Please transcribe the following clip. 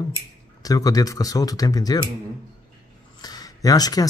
Você viu que o dedo fica solto o tempo inteiro? Uhum. Eu acho que é